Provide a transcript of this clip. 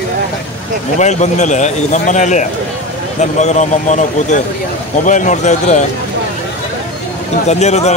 Mobile ಬಂದಮೇಲೆ ಈಗ ನಮ್ಮ ಮನೆಯಲ್ಲಿ ನನ್ನ ಮಗನೋ ಮೊಮ್ಮಗನೋ ಕೂತು ಮೊಬೈಲ್ ನೋಡ್ತಾ ಇದ್ದರೆ ನಿಮ್ಮ ತಂದೆಯರು.